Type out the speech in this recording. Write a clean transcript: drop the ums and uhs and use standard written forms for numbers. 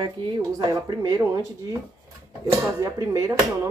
Aqui usa ela primeiro antes de eu fazer a primeira ação, não.